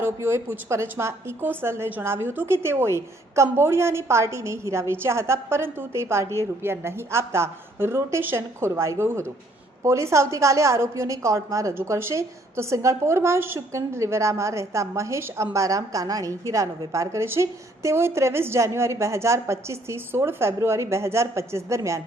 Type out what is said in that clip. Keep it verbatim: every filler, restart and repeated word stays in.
આરોપીઓએ પૂછપરછમાં ઇકોસેલને જણાવ્યું હતું કે તેઓએ કંબોડિયાની પાર્ટીને હીરા વેચ્યા હતા, પરંતુ તે પાર્ટીએ રૂપિયા નહીં આપતા રોટેશન ખોરવાઈ ગયું હતું. પોલીસ આવતીકાલે આરોપીઓને કોર્ટમાં રજૂ કરશે. તો સિંગણપોરમાં શુકન રિવેરામાં રહેતા મહેશ અંબારામ કાનાણી હીરાનો વેપાર કરે છે. તેઓએ ત્રેવીસ જાન્યુઆરી બે હજાર પચીસથી સોળ ફેબ્રુઆરી બે હજાર પચીસ દરમિયાન.